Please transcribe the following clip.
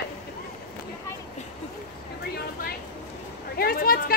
Cooper, you want to play? Here's what's